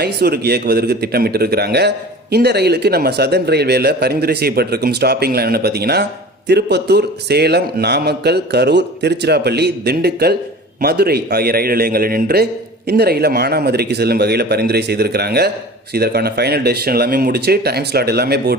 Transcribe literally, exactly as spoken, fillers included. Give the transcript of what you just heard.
மைசூருக்கு இயக்குவதற்கு திட்டமிட்டு இருக்கிறாங்க. இந்த ரயிலுக்கு நம்ம சதர்ன் ரயில்வேல பரிந்துரை செய்யப்பட்டிருக்கும் ஸ்டாப்பிங் லைன் பார்த்தீங்கன்னா திருப்பத்தூர், சேலம், நாமக்கல், கரூர், திருச்சிராப்பள்ளி, திண்டுக்கல், மதுரை ஆகிய ரயில் நிலையங்களில் நின்று இந்த ரயிலை மானாமதுரைக்கு செல்லும் வகையில் பரிந்துரை செய்திருக்கிறாங்க. ஸோ இதற்கான ஃபைனல் டெசிஷன் எல்லாமே முடிச்சு டைம் ஸ்லாட் எல்லாமே போட்டு.